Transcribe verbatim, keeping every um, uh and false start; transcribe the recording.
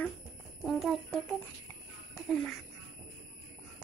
എനിക്ക് ഒറ്റക്ക്.